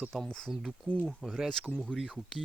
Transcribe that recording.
Там фундуку, грецькому горіху,